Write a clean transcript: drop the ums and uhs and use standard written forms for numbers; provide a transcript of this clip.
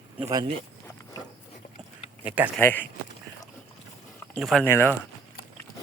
ดูฟันนี่ อย่ากัดใคร ดูฟันไหนแล้ว